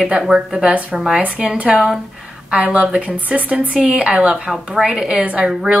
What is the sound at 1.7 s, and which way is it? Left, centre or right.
Speech, centre.